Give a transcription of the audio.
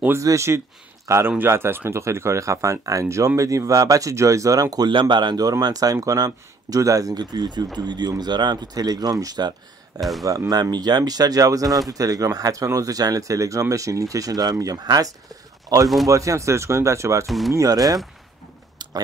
عضو بشید. قرار اونجا attachment رو خیلی کار خفن انجام بدیم و بچه جایزه هم کلا برنده رو من سعی می‌کنم جدا از اینکه تو یوتیوب تو ویدیو می‌ذارم، تو تلگرام بیشتر و من می‌گم بیشتر جوایز تو تلگرام، حتما عضو channel تلگرام بشین، لینکش دارم می‌گم هست. آیوون باتی هم search کنید بچه براتون میاره.